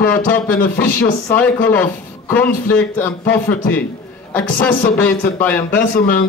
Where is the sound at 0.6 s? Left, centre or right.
Left.